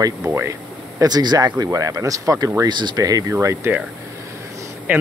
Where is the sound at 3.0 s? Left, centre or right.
Right.